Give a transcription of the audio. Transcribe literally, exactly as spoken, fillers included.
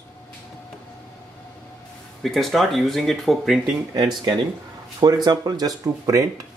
We can start using it for printing and scanning. For example, just to print.